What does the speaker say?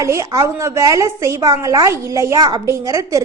அவங்க வேலை செய்வாங்களா இல்லையா அப்படிங்கறத.